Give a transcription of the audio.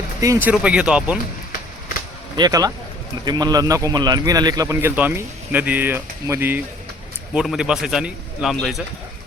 300 रुपये घेतो आपण एकाला. मग ते म्हणलं नको म्हणलं. आणि मीना लेकला पण गेलतो आम्ही, नदीमध्ये बोटमध्ये बसायचं आणि लांब जायचं.